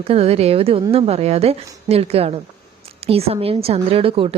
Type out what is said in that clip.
നിൽക്കുന്നത് രേവതി ഒന്നും പറയാതെ നിൽക്കുകയാണ്. ഈ സമയം ചന്ദ്രയുടെ.